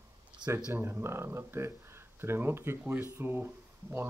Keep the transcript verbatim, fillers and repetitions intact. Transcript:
Sećanja na, na te trenutke koji su.